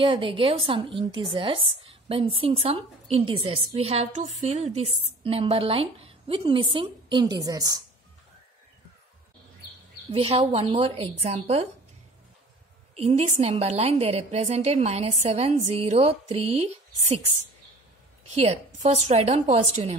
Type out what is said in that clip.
Here they gave some integers. By missing some integers, we have to fill this number line with missing integers. We have one more example. In this number line, they represented -7, 0, 3, 6. Here, first write down positive number.